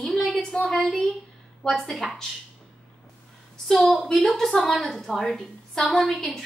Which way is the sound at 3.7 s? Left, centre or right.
Centre.